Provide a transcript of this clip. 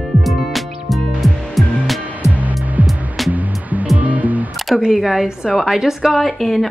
Okay, you guys, so I just got in